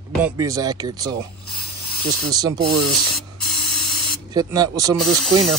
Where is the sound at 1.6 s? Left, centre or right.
Left.